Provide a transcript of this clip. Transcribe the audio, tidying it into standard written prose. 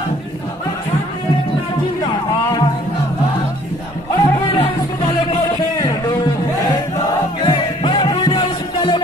अरे छात्र एकता जिंदाबाद। अरे पूर्णिया विश्वविद्यालय को घेर लो। अरे पूर्णिया विश्वविद्यालय।